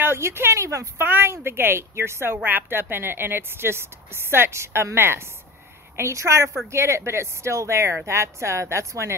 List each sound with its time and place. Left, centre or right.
0.0 s speech: right
1.0 s a woman's voice: right